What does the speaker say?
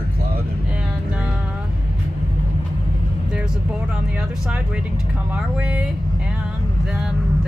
And there's a boat on the other side waiting to come our way, and then